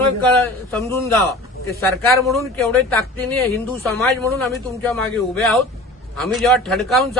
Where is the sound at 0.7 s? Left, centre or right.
Centre.